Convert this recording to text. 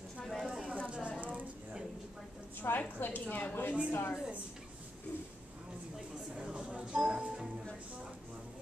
Try clicking it when it starts.